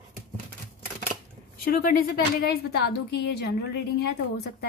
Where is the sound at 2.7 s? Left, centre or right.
Left.